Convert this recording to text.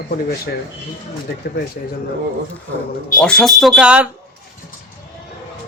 পরিবেশে দেখতে পেয়েছে, এই জন্য। অস্বাস্থ্যকর।